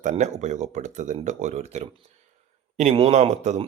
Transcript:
തന്നെ ഉപയോഗപ്പെടുത്തുന്നുണ്ട് ഓരോരുത്തരും. ഇനി മൂന്നാമത്തതും.